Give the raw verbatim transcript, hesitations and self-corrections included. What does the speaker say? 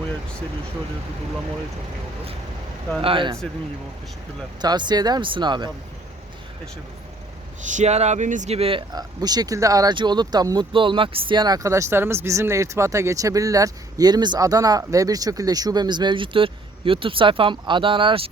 Yükseliyor, şöyle bir durulama oraya çok iyi oldu. Yani Aynen. gayet istediğim gibi oldu. Teşekkürler. Tavsiye eder misin abi? Tabii ki. Eşe dost. Şiar abimiz gibi bu şekilde aracı olup da mutlu olmak isteyen arkadaşlarımız bizimle irtibata geçebilirler. Yerimiz Adana ve birçok ilde şubemiz mevcuttur. YouTube sayfam Adana Araç.